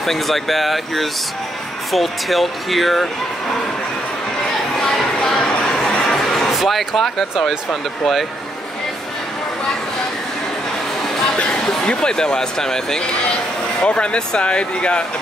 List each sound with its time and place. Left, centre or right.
0.0 s speech: centre
4.9 s a sound: centre
5.4 s chatter: left
6.0 s speech: centre
11.3 s speech: centre